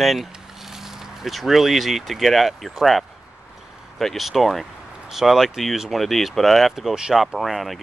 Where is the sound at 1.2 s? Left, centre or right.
Centre.